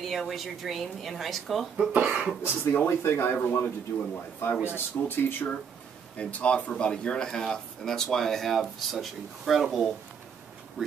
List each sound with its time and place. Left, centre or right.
0.0 s speech: centre
1.9 s speech: right
2.7 s speech: left
3.4 s a man's voice: left
4.4 s speech: left
6.1 s speech: left; by 10.9 s centre